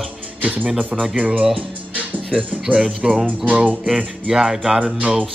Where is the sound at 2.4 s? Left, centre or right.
Right.